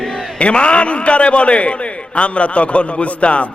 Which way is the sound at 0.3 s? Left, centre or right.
Left.